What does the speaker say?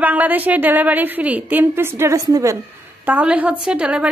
বাংলাদেশে delivery free. 3 piece dress নেবেন তাহলে হচ্ছে ডেলিভারি।